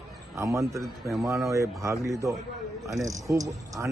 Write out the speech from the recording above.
આમંત્રિત મહેમાનોએ ભાગ લીધો અને ખૂબ આનંદ.